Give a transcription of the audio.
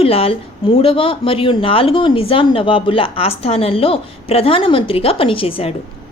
లాల్ మూడవ మరియు నాలుగవ నిజాం నవాబుల ఆస్థానంలో ప్రధానమంత్రిగా పనిచేశాడు.